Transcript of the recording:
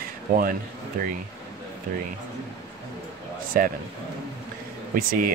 1, 3, 3, 7. We see